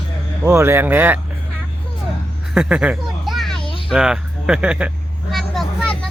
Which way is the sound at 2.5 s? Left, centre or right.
Centre.